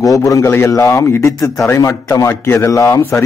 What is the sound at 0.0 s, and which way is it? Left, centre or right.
A man's voice, left.